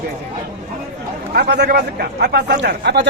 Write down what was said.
আর 5000 5 টাকা, আর 5000, আর 5।